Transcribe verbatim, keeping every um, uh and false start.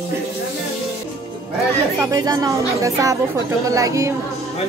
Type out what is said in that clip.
सबैजना आउनुहुँदैछ अब फोटोको लागि।